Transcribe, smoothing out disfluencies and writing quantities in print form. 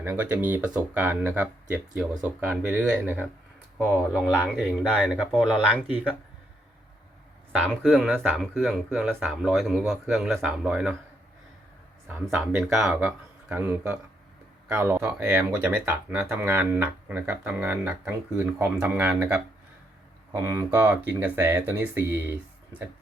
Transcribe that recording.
นั่นก็จะมีประสบการณ์นะครับ เจ็บเกี่ยวประสบการณ์ไปเรื่อยนะครับ ก็ลองล้างเองได้นะครับเพราะเราล้างทีก็ สามเครื่องนะสามเครื่องเครื่องละ300สมมุติว่าเครื่องละ300เนาะ สามสามเป็นเก้าก็ครั้งหนึ่งก็900ท่อแอมก็จะไม่ตัดนะทำงานหนักนะครับทำงานหนักทั้งคืนคอมทำงานนะครับ คอมก็กินกระแสตัวนี้สี่